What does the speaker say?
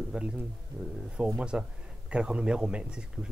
Hvad der ligesom former sig. Kan der komme noget mere romantisk pludselig?